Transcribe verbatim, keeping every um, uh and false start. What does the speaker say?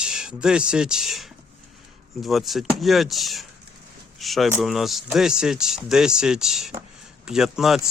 десять, двадцять п'ять. Шайби у нас десять, десять, п'ятнадцять.